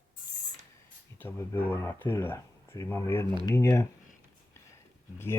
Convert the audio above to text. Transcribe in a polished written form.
I to by było na tyle. Czyli mamy jedną linię. G.